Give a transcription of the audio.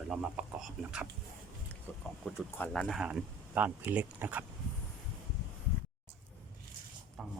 เรามาประกอบนะครับ ส่วนของกุจุดควันร้านอาหารบ้านพี่เล็กนะครับ ตั้ง